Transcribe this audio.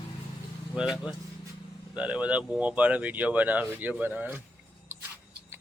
બરાબર. તારે બધા બૂમો પાડે, વિડીયો બનાવે, વિડીયો બનાવે એમ.